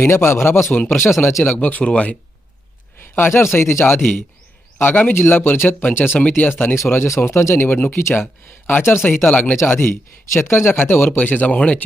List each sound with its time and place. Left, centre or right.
0.0 s speech: left
1.5 s speech: left
3.0 s speech: left
4.8 s speech: left
9.6 s speech: left